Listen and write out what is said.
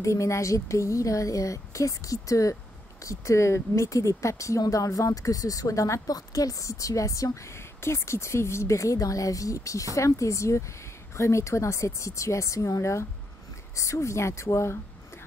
Déménager de pays, là, qu'est-ce qui te mettait des papillons dans le ventre, que ce soit dans n'importe quelle situation? Qu'est-ce qui te fait vibrer dans la vie? Puis ferme tes yeux, remets-toi dans cette situation-là. Souviens-toi.